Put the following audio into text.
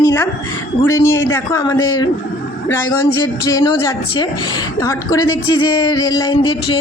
নিলাম। ঘুরে নিয়ে দেখো আমাদের রায়গঞ্জের ট্রেনও যাচ্ছে। হট করে দেখছি যে রেল লাইন দিয়ে ট্রেন।